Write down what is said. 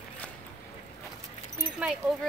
He's my over.